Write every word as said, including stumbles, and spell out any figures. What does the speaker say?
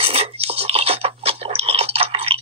(no speech)